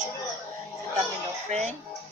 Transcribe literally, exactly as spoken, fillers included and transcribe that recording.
Acetaminophen.